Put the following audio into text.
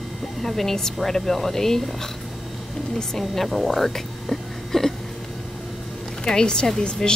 Have any spreadability. Ugh, these things never work. I used to have these vision